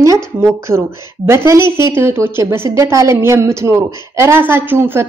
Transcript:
ሞክሩ። በተለይ ሴት እህቶቼ በስደት ዓለም የምትኖሩ እራሳችሁን።